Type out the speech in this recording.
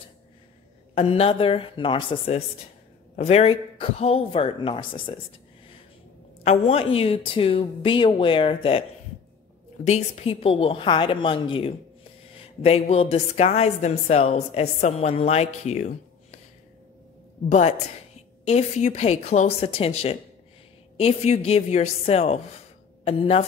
Another narcissist, a very covert narcissist. I want you to be aware that these people will hide among you. They will disguise themselves as someone like you. But if you pay close attention, if you give yourself enough